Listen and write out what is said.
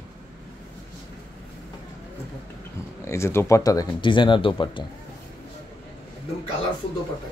এই যে দোপাট্টা দেখেন, ডিজাইনার দোপাট্টা, একদম কালারফুল দোপাট্টা।